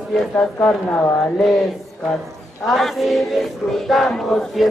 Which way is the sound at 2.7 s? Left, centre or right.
Centre.